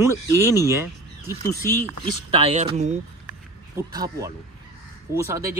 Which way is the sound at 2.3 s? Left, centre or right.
Centre.